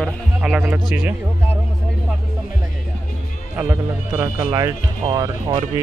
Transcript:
अलग अलग चीज़ें, अलग अलग तरह का लाइट और भी।